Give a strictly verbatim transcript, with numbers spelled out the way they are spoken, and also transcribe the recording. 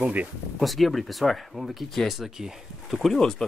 Vamos ver. Consegui abrir, pessoal. Vamos ver o que que é isso daqui. Tô curioso pra